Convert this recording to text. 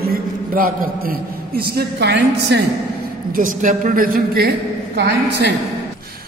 Draw करते हैं। इसके काइंड्स हैं, जो स्टेप नोटेशन के काइंड्स हैं।